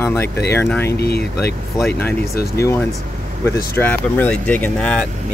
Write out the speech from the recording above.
On like the Air 90, like Flight 90s, those new ones with a strap. I'm really digging that.